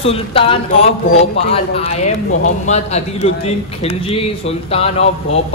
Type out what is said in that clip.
Sultan of Bhopal. I am Muhammad Adiluddin Khilji, Sultan of Bhopal.